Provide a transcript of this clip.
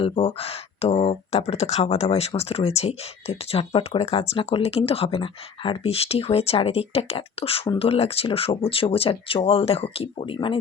বলবো, তো তারপরে তো খাওয়া দাওয়া এই সমস্ত রয়েছেই। তো একটু ঝটপট করে কাজ না করলে কিন্তু হবে না। আর বৃষ্টি হয়ে চারিদিকটা এত সুন্দর লাগছিল, সবুজ সবুজ, আর জল দেখো কি পরিমাণে।